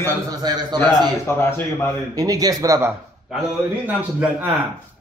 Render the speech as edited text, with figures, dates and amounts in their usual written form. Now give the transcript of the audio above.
Baru selesai restorasi. Ya, restorasi kemarin. Ini gas berapa? Kalau ini 69A.